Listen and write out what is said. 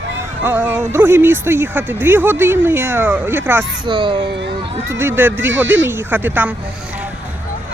В друге місто їхати 2 години, якраз туди, де 2 години їхати, там.